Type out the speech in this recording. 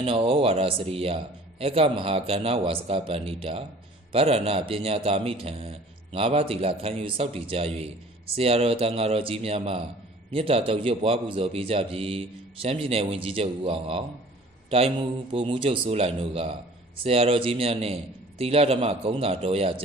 တော်ဩဝါဒစရိယအကမဟာကန္နဝါစကပဏိတာဗရဏပညာတာမိထံငါးပါးသီလခံယူဆောက်တည်ကြ၍ဆရာတော်တန်ဃာတော်ကြီးများမှမေတ္တာတော်ရွတ်ပွားပူဇော်ပေးကြပြီးရှမ်းပြည်နယ်ဝန်ကြီးချုပ်ဦးအောင်အောင်တိုင်းမှူးဗိုလ်မှူးချုပ်စိုးလှိုင်တို့ကဆရာတော်ကြီးများနှင့်သီလဓမ္မကုန်းသာတော်ရ။